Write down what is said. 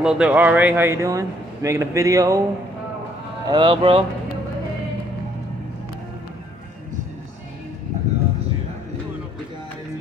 Hello there, RA. How you doing? Making a video. Hello, bro.